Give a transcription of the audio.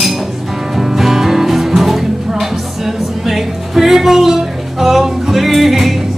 'Cause broken promises make people look ugly.